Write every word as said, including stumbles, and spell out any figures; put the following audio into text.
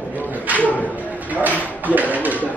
Yeah, that was.